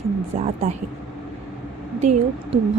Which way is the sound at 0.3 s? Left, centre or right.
Centre.